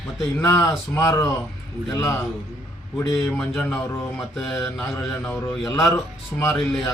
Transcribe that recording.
ಮತ್ತು ಇನ್ನೂ ಸುಮಾರು ಎಲ್ಲ ಉಡಿ ಮಂಜಣ್ಣವರು ಮತ್ತು ನಾಗರಾಜಣ್ಣವರು ಎಲ್ಲರೂ ಸುಮಾರು ಇಲ್ಲಿ.